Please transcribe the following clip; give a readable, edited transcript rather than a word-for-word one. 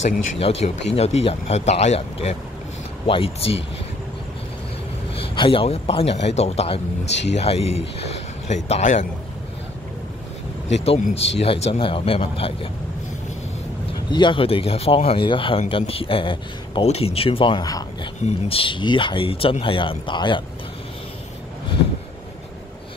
盛傳有條片，有啲人去打人嘅位置，係有一班人喺度，但係唔似係嚟打人，亦都唔似係真係有咩問題嘅。依家佢哋嘅方向而家向緊寶田村方向行嘅，唔似係真係有人打人。